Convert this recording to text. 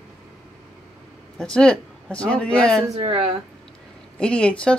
That's it. That's the end of the ad. Glasses are 88 cents.